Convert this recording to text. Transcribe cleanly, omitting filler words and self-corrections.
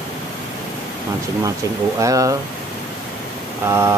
Mancing-mancing UL.